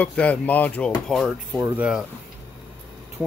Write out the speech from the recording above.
Took that module apart for that.